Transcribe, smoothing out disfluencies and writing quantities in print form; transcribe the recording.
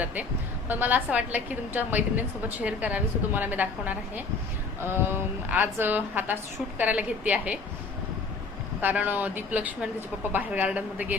जाते, पण मला असं वाटलं की तुमच्या मैत्रिणींसोबत शेअर करावी, सो तुम्हाला मी दाखवणार आहे. आज आता शूट करायला घेतली आहे, कारण दीपलक्ष्मी आणि तिचे पप्पा बाहेर गार्डनमध्ये गेले.